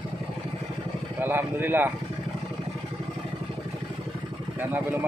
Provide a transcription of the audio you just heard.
Alhamdulillah. Karena belum